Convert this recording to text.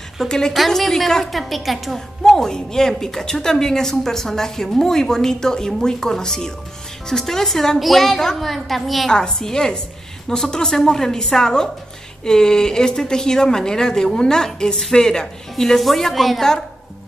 Lo que les quiero explicar. A mí me gusta Pikachu. Muy bien, Pikachu también es un personaje muy bonito y muy conocido. Si ustedes se dan cuenta, Y Iron Man también. Así es. Nosotros hemos realizado este tejido a manera de una esfera y les voy a contar.